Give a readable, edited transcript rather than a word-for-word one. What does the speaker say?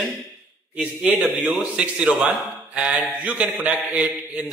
Is AW601, and you can connect it in